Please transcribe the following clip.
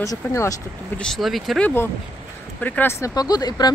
Уже поняла, что ты будешь ловить рыбу. Прекрасная погода и прям